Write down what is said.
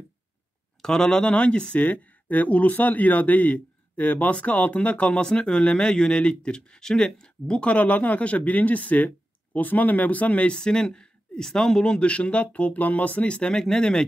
Kararlardan hangisi ulusal iradeyi baskı altında kalmasını önlemeye yöneliktir? Şimdi bu kararlardan arkadaşlar birincisi Osmanlı Mebusan Meclisi'nin İstanbul'un dışında toplanmasını istemek ne demek?